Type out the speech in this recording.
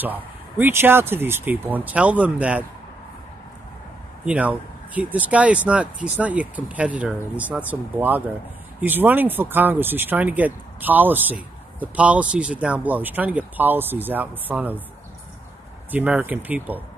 are. Reach out to these people and tell them that, you know, this guy is not, he's not your competitor. He's not some blogger. He's running for Congress. He's trying to get policy. The policies are down below. He's trying to get policies out in front of the American people.